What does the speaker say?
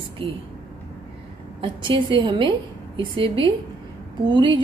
इसकी अच्छे से हमें इसे भी पूरी।